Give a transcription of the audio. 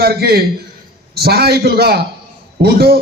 గారికి సహాయకులుగా ఉంటూ.